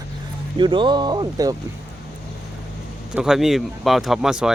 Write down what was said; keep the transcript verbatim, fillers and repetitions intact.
อยู่โดนเติบ จังค่อยมีบ่าวท็อปมาซอย.